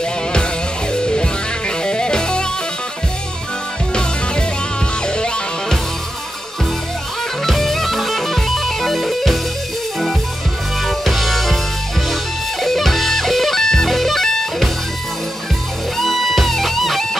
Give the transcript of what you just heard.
(no speech)